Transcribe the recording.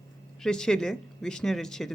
Reçeli, vişne reçeli.